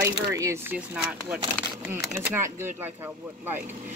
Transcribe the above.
Flavor is just not what, it's not good like I would like.